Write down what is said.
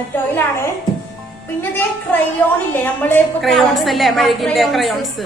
ഓയിലാണ്. പിന്നെ ഇതേ ക്രയോൺ ഇല്ലേ, നമ്മള് ക്രയോൺസ് അല്ലേ, മെഴുകിന്റെ ക്രയോൺസ്.